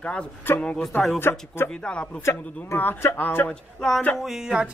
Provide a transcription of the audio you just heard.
Caso tu não gostar, eu vou te convidar lá pro fundo do mar. Aonde? Lá no iate.